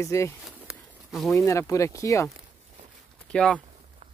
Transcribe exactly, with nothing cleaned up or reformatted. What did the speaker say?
Ver, a ruína era por aqui, ó. Aqui, ó.